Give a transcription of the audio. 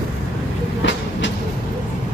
(no speech)